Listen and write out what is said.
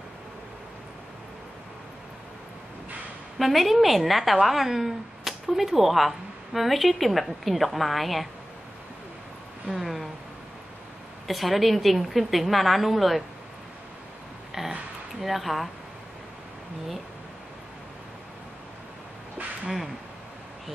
มันไม่ได้เหม็นนะแต่ว่ามันพูดไม่ถูกค่ะมันไม่ใช่กลิ่นแบบกลิ่นดอกไม้ไง แต่ใช้แล้วดีจริงๆขึ้นตึงมาหน้านุ่มเลย นี่นะคะ นี้